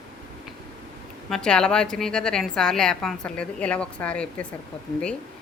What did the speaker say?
మరి చాలా బాగా వచ్చినాయి కదా. 2 సార్లు వేప అవసరం లేదు, ఇలా ఒకసారి వేపితే సరిపోతుంది.